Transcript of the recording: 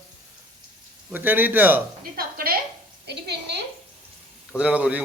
കൊച്ചെണീറ്റോ? അതിനാണ് തൊലിയും.